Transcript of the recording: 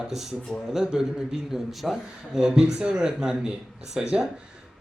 Alakası bu arada. Bölümü bilmiyorum şu an. Bilgisayar öğretmenliği kısaca.